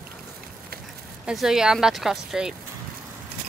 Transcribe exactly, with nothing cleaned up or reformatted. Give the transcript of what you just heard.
And so yeah, I'm about to cross the street.